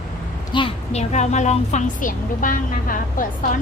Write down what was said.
เนี่ยเดี๋ยวเรามาลองฟังเสียงดูบ้างนะคะ เปิดซ้อน